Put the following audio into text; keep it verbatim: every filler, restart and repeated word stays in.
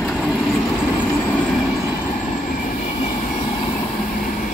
(no speech)